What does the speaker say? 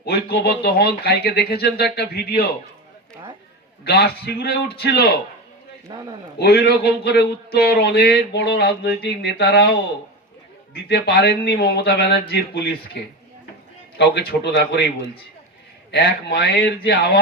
ঐক্যবদ্ধ হন। কালকে দেখেছেন তো একটা ভিডিও, গা শিউরে উঠছিল। ওই রকম করে উত্তর অনেক বড় রাজনৈতিক নেতারাও দিতে পারেননি মমতা ব্যানার্জির পুলিশকে। কাউকে ছোট না করেই বলছি, এক মায়ের যে আওয়াজ।